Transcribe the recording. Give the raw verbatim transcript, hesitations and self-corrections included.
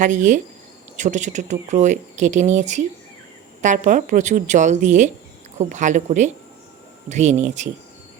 ছাড়িয়ে ছোট ছোট টুকরো কেটে নিয়েছি। তারপর প্রচুর জল দিয়ে খুব ভালো করে ধুয়ে নিয়েছি।